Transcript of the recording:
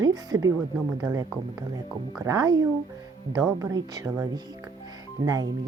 Жив собі в одному далекому-далекому краю добрий чоловік на ім'я.